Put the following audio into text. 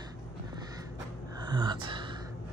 Вот.